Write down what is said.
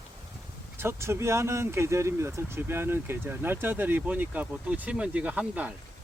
첫 추비하는 계절입니다. 첫 추비하는 계절. 날짜들이 보니까 보통 심은 지가 한 달,